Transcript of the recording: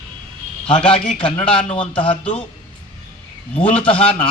ಹಾಗಾಗಿ ಕನ್ನಡ ಅನ್ನುವಂತಹದ್ದು ಮೂಲತಃ.